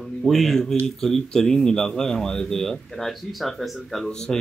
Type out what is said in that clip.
वही वही करीब तरीन इलाका है हमारे तो यार। कराची शाह फैसल कॉलोनी।